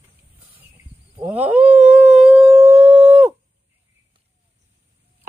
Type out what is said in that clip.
Oh.